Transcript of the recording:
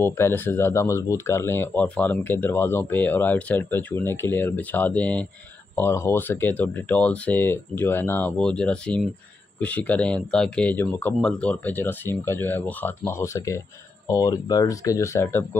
वो पहले से ज़्यादा मज़बूत कर लें और फार्म के दरवाज़ों पे और राइट साइड पर चूने की लेयर बिछा दें और हो सके तो डिटॉल से जो है ना वो जरासीम कुशी करें ताकि जो मुकम्मल तौर पे जरासीम का जो है वो ख़ात्मा हो सके। और बर्ड्स के जो सेटअप को।